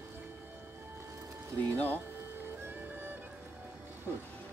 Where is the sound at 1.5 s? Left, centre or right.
Left.